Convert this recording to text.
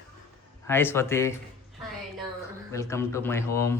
Hi Swathi, welcome to my home.